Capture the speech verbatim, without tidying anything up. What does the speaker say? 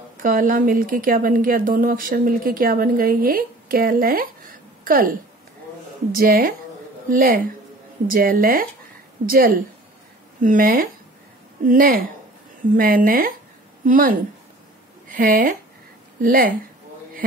काला मिलके क्या बन गया, दोनों अक्षर मिलके क्या बन गए ये, कै ल कल। जय ल जय ल जल। मैं न मैंने मन। है ल।